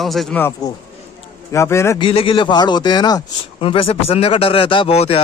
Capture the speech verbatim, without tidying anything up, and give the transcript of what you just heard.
सच में आपको यहाँ पे ना गीले गीले पहाड़ होते हैं ना, उन पे से फिसलने का डर रहता है बहुत यार।